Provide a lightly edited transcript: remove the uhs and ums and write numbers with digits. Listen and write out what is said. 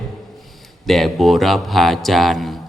แด่บูรพาจารย์